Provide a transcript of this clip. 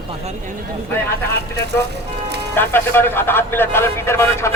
ভাই, হাতে হাত মিলেন তো, ডান পাশে মানুষ হাতে হাত মিলেন, তাহলে পিছের মানুষ সামনে।